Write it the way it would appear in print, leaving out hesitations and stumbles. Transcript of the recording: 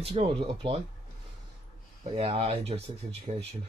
To go and apply. But yeah, I enjoyed Sex Education.